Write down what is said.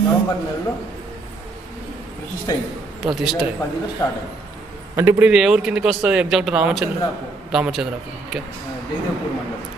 November నెలలో ప్రతిష్ట అయింది. ప్రతిష్ట. 2010లో స్టార్ట్ అయింది. అంటే ఇప్పుడు ఇది ఏ ఊరు కిందకి వస్తుంది ఎగ్జాక్ట్? రామచంద్రపూర్. ఓకే. జగదేవ్పూర్ మండలం.